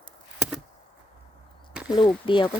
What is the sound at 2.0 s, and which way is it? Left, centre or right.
Speech, centre.